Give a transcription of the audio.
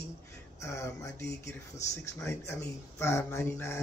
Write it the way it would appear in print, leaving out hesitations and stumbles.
I did get it for $5.99.